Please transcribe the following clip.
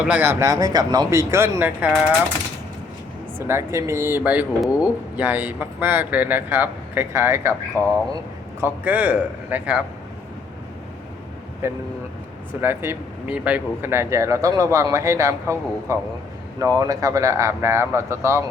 กำลังอาบน้ำให้กับน้องบีเกิลนะครับ สุนัขที่มีใบหูใหญ่มาก ๆ เลยนะครับ คล้ายๆกับของคอกเกอร์นะครับ เป็น สุนัขที่มีใบหูขนาดใหญ่ เราต้องระวังไม่ให้น้ำเข้าหูของน้องนะครับ เวลาอาบน้ำเราจะต้อง